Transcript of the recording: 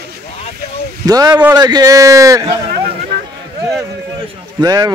जय भोले की जय।